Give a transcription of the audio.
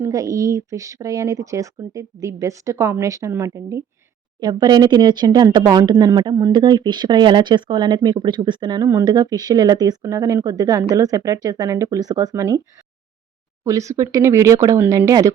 ఈ fish fry అనేది చేసుకుంటే the best combination అనమాట అండి. ఎవరైనా తినేయొచ్చండి, అంత బాగుంటుందన్నమాట. ముందుగా ఈ ఫిష్ ఫ్రై ఎలా చేసుకోవాలనేది మీకు ఇప్పుడు చూపిస్తున్నాను. ముందుగా ఫిష్లు ఇలా తీసుకున్నాక నేను కొద్దిగా అందులో సెపరేట్ చేశానండి పులుసు కోసమని. పులుసు పెట్టిన వీడియో కూడా ఉందండి, అది.